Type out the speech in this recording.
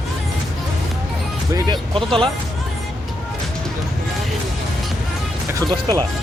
এটা কত তলা? 110 তলা।